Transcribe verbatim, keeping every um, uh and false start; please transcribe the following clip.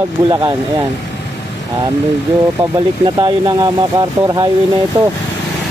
Bulacan. Ayan. Uh, medyo pabalik na tayo ng uh, MacArthur Highway na ito.